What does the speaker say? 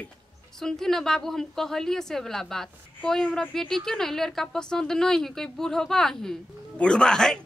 सुनथी ना बाबू, हम कहलिए से वाला बात, कोई हमरा बेटी के नहीं लड़का पसंद नहीं है, कोई बुढ़वा है। बुढ़वा है?